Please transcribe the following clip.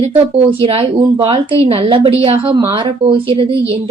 இருக்க போகிறாய். உன் வாழ்க்கை நல்லபடியாக மாறப்போகிறது என்று.